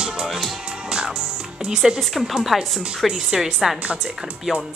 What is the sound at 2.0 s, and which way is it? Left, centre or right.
Speech, centre.